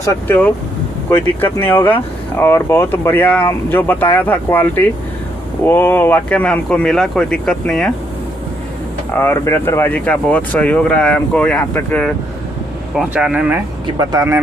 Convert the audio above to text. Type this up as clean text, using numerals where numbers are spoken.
सकते हो, कोई दिक्कत नहीं होगा। और बहुत बढ़िया जो बताया था क्वालिटी वो वाकई में हमको मिला, कोई दिक्कत नहीं है। और वीरेंद्र भाई जी का बहुत सहयोग रहा है हमको यहाँ तक पहुँचाने में कि बताने।